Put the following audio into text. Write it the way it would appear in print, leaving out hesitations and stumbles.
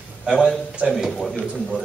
台湾在美国有这么多的。